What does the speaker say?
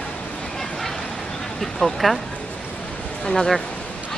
Epoca, another